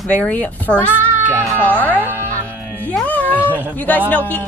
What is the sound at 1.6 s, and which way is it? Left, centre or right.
Speech, left.